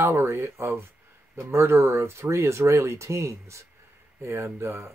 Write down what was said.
Gallery of the murderer of three Israeli teens. And